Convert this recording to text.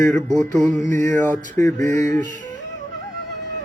বোতল নিয়ে আছে বেশ।